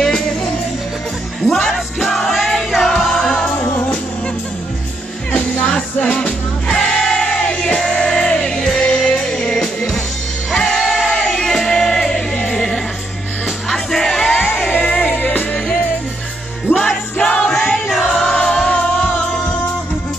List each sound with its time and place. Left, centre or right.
0.0 s music: centre
5.3 s music: left
14.7 s music: left
16.8 s music: centre
17.7 s choir: centre
18.1 s music: centre
18.7 s music: left